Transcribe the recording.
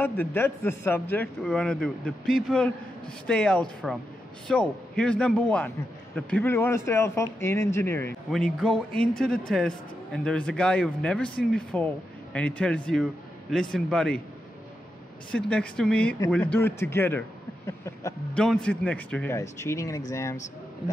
That's the subject we want to do. The people to stay out from. So here's number one. The people you want to stay out from in engineering. When you go into the test and there's a guy you've never seen before and he tells you, listen, buddy, sit next to me, we'll do it together. Don't sit next to him. Guys, cheating in exams.